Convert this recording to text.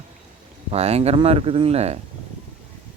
பயங்கரமாக இருக்குதுங்களே.